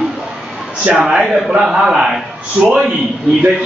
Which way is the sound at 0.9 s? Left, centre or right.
Centre.